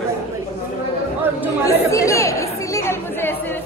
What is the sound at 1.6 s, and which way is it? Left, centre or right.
Chatter, centre.